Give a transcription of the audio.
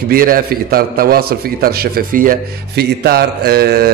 كبيرة، في إطار التواصل، في إطار الشفافية، في إطار.